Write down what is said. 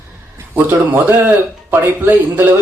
ஒருத்தரோட மொத படைப்புல இந்த லெவல்.